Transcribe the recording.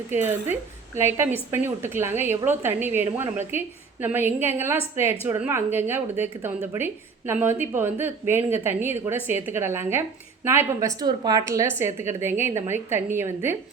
இதுக்கு வந்து லைட்டாக மிக்ஸ் பண்ணி விட்டுக்கலாங்க. எவ்வளோ தண்ணி வேணுமோ நம்மளுக்கு, நம்ம எங்கெங்கெல்லாம் ஸ்ப்ரே அடிச்சு விடணுமோ அங்கங்கே விடுறதுக்கு தகுந்தபடி நம்ம வந்து இப்போ வந்து வேணுங்க தண்ணி இது கூட சேர்த்துக்கிடலாங்க. நான் இப்போ ஃபஸ்ட்டு ஒரு பாட்டில் சேர்த்துக்கிடுதேங்க. இந்த மாதிரி தண்ணியை வந்து.